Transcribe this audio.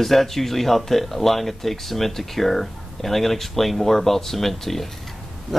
That's usually how long it takes cement to cure, and I'm going to explain more about cement to you.